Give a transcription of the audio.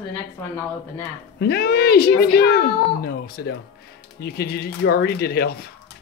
The next one, and I'll open that. No way, she can do it. No, sit down. You can. You already did help.